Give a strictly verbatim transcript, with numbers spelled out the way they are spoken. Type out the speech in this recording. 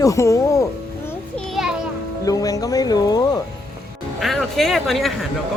รู้ นี่ชื่ออะไรอ่ะ ลุงเวงก็ไม่รู้ อ่ะโอเค ตอนนี้อาหารเราก็